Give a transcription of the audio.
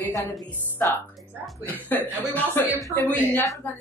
We're going to be stuck. Exactly. And we won't see improvement. And we're never going to